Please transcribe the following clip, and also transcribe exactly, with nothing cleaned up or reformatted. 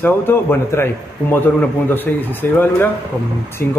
Auto, bueno, trae un motor uno punto seis dieciséis válvulas con cinco.